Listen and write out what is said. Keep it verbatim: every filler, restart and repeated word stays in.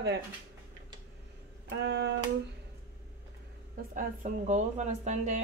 It. Um, let's add some goals on a Sunday.